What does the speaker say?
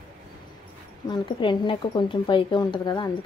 మనకి front neck కొంచెం పైకే ఉంటుంది కదా, అందుకే.